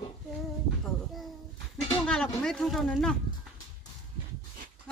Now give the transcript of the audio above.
Mấy tôi ngay là cũng mấy thông trong nữa nó.